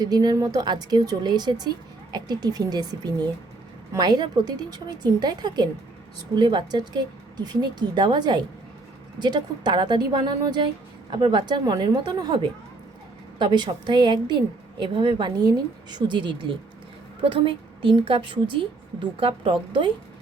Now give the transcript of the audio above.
প্রতিদিনের মতো আজকেও চলে এসেছি একটি টিফিন রেসিপি নিয়ে। মায়েরা প্রতিদিন সবাই চিন্তায় থাকেন স্কুলে বাচ্চাকে টিফিনে কী দেওয়া যায়, যেটা খুব তাড়াতাড়ি বানানো যায়, আবার বাচ্চার মনের মতনও হবে। তবে সপ্তাহে একদিন এভাবে বানিয়ে নিন সুজির ইডলি। প্রথমে 3 কাপ সুজি, 2 কাপ টক দই।